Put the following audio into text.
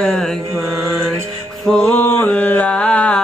For life.